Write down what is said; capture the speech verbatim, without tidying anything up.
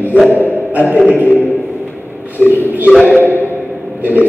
Antes de que se supiera de la